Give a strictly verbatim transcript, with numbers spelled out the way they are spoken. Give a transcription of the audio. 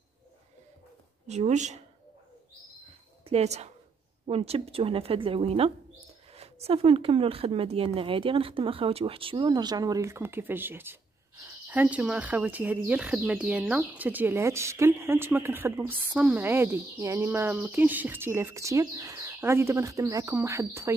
جوج، ثلاثة، ونثبتو هنا في هاد العوينة. صافي ونكملوا الخدمة ديالنا عادي. غنخدم اخواتي واحد شوية ونرجع نوري لكم كيفاش جات. هانتوما اخواتي هذه هي الخدمة ديالنا تجي على هذا الشكل. هانتوما كنخدموا بالصم عادي، يعني ما ما كاينش شي اختلاف كثير. غادي دابا نخدم معكم واحد الضفيره.